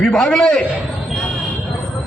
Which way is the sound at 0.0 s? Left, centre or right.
Centre.